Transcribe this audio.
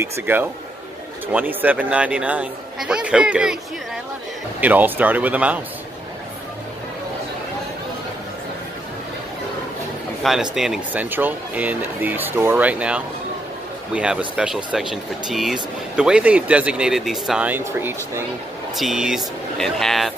Weeks ago, $27.99 for Coco. Very, very cute, and I love it. It all started with a mouse. I'm kind of standing central in the store right now. We have a special section for teas. The way they've designated these signs for each thing, teas and hats.